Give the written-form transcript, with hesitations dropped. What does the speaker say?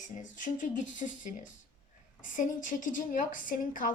Çünkü güçsüzsünüz. Senin çekicin yok, senin.